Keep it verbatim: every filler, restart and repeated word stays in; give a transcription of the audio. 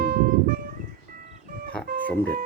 พระสมเด็จ